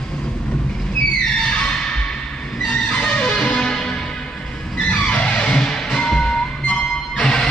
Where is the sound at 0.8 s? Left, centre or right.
Left.